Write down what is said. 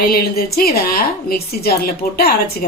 எழுந்துருச்சு. இதை மிக்சி ஜாரில் போட்டு அரைச்சிக்கிறேன்.